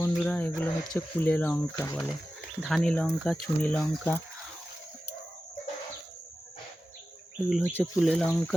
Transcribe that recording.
বন্ধুরা, এগুলো হচ্ছে কুলে লঙ্কা বলে, ধানি লঙ্কা, চুনি লঙ্কা, এগুলো হচ্ছে কুলে লঙ্কা।